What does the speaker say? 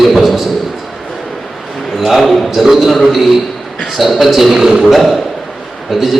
చెప్పాల్సిన అవసరం ఉంది. జరుగుతున్నటువంటి సర్పంచ్ ఎన్నికలు కూడా ప్రతి.